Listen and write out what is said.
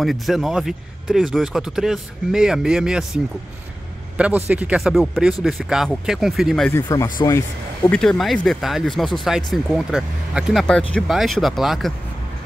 19 3243 6665. Para você que quer saber o preço desse carro, quer conferir mais informações, obter mais detalhes, nosso site se encontra aqui na parte de baixo da placa.